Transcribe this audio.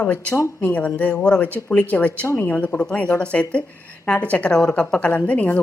வச்சும் நீங்கள் வந்து ஊற வச்சு புளிக்க வச்சும் நீங்கள் வந்து கொடுக்கலாம். இதோட சேர்த்து நாட்டு சக்கரை ஒரு கப்பை கலந்து நீங்கள் வந்து.